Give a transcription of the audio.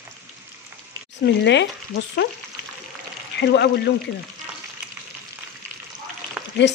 بسم الله. بصوا حلو قوي اللون كده. لسه.